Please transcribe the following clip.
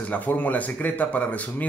La fórmula secreta para resumir.